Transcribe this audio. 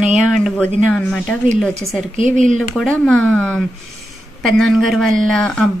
అన్నయ్య అండ్ వదిన అనమాట. వీళ్ళు వచ్చేసరికి వీళ్ళు కూడా మా పెద్దనాన్నగారు వాళ్ళ.